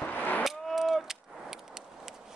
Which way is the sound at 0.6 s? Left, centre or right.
Centre.